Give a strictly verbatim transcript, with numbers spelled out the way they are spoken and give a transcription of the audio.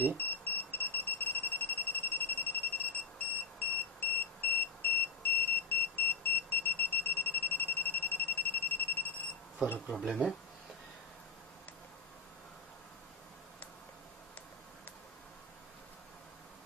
Fără probleme.